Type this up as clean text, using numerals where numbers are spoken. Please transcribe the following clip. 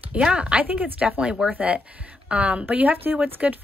Yeah, I think it's definitely worth it. But you have to do what's good.